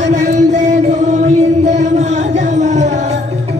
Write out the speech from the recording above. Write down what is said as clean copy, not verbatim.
Ananda Govinda Madhava.